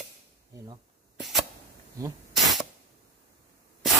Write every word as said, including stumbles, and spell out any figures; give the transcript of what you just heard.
Ayun, oh. Hmm?